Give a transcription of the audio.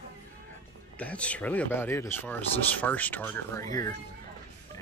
That's really about it as far as this first Target right here.